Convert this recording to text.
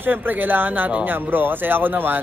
Siyempre, kailangan natin yan, bro. Kasi ako naman,